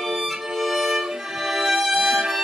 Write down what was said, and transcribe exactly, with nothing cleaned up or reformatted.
(no speech)